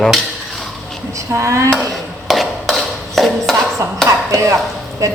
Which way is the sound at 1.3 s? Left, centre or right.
Right.